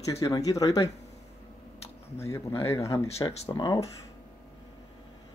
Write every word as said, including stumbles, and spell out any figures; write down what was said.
Keypti ég þennan gítar á eBay. Þannig að ég er búinn að eiga hann í sextán ár.